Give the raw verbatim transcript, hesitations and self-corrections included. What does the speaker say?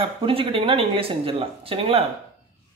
புரிஞ்சுக்கிட்டிங்கன்னா நீங்களே செஞ்சிடலாம். சரிங்களா?